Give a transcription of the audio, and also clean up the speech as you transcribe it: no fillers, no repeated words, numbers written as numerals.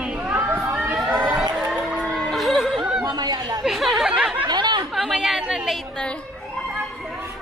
Mamaya lang. Mamaya na later.